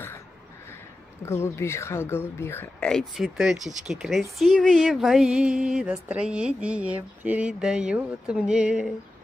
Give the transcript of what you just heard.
Голубиха, голубиха. Ай, цветочечки красивые мои, настроение передают мне.